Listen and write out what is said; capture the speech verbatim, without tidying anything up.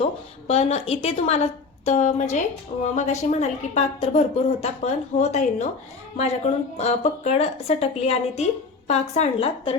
पण इथे तुम्हाला तर म्हणजे मगाशी म्हणाल की पाक तर भरपूर होता, पण हो ताईंनो, माझ्याकडून पक्कड सटकली आणि ती पाक सांडला तर.